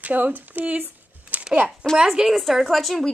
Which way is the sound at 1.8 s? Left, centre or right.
Right.